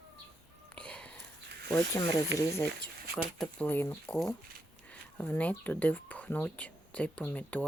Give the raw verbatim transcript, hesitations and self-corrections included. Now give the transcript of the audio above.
Потім розрізати картоплинку, в неї туди впхнуть цей помідор.